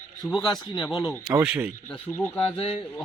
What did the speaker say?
শুভ কাজ কি না বলো? অবশ্যই। এটা শুভ কাজে।